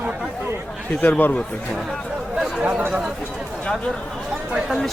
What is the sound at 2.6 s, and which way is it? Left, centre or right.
Speech, centre.